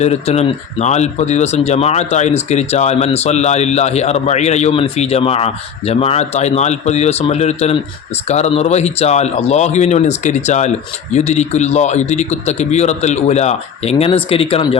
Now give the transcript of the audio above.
വല്ലൊരുത്തനും 40 ദിവസം ജമാഅത്തായി നിസ്കരിച്ചാൽ, മൻ സ്വല്ലാ ലില്ലാഹി 40 യൗമൻ ഫീ ജമാഅ, ജമാഅത്തായി 40 ദിവസം വല്ലൊരുത്തനും നിസ്കാരം നിർവഹിച്ചാൽ, അള്ളാഹുവിന് വേണ്ടി നിസ്കരിച്ചാൽ, യുദ്രിക്കു തക്ബീറത്തുൽ ഊല. എങ്ങനെ നിസ്കരിക്കണം?